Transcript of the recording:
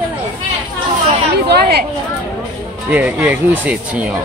伊会去洗钱哦。